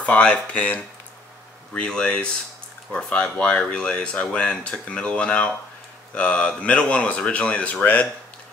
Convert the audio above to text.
5 pin relays or 5 wire relays. I went and took the middle one out. The middle one was originally this red.